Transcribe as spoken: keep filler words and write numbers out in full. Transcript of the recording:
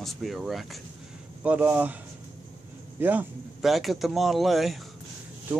Must be a wreck. But, uh, yeah, back at the Model A.